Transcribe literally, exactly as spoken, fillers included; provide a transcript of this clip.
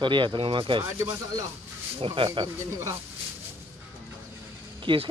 Sorry lah, tengah makan. Ada masalah. Macam ni bang. Kes.